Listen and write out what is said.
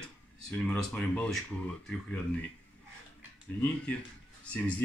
Сегодня мы рассмотрим балочку трехрядной линейки 79.